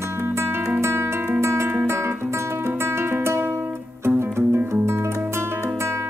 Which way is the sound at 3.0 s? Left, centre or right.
Right.